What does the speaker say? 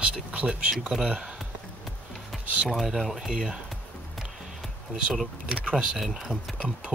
Plastic clips you've got to slide out here, and they sort of press in and pull.